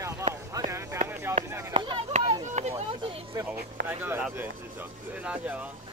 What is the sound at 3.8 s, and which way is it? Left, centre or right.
Speech, centre.